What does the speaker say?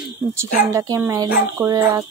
চিকেনটাকে ম্যারিনেট করে।